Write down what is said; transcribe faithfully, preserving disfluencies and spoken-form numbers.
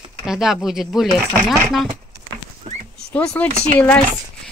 Тогда будет более понятно, что случилось.